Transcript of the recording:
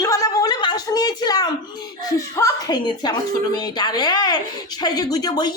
বানাবো বলে মাংস নিয়েছিলাম, সে সব খেয়ে নিয়েছে আমার ছোট মেয়েটা। রে সেই যে গুজে বই।